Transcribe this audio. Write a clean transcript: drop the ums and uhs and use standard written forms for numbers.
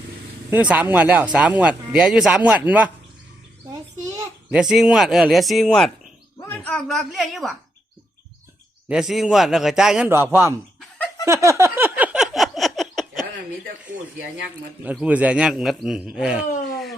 คือสามงวดแล้วสามงวดเหลืออยู่สามงวดเห็นปะ เหลือสี่ เหลือสี่งวดเออเหลือสี่งวด ว่ามันออกดอกเลี้ยอยู่บ่ เหลือสี่งวดแล้วก็จ่ายเงินดอกพร้อม แล้วนั่นมีแต่กู้เสียยักหมด แล้วกูจะยากเงินเออ โอ้